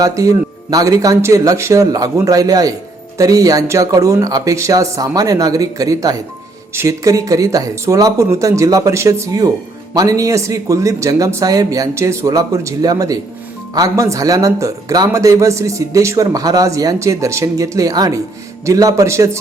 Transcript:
भागातील नागरिकांचे लक्ष लागून राहिले आहे. तरी यांच्याकडून अपेक्षा सामान्य नागरिक करीत आहेत, शेतकरी करीत आहेत. सोलापूर नूतन जिल्हा परिषद सीईओ माननीय श्री कुलदीप जंगम साहेब यांचे सोलापूर जिल्ह्यामध्ये आगमन झाल्यानंतर ग्रामदैवत श्री सिद्धेश्वर महाराज यांचे दर्शन घेतले आणि जिल्हा परिषद.